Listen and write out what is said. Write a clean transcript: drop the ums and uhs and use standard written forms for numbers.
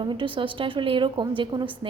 Tomato সসটা আসলে এরকম যে কোনো।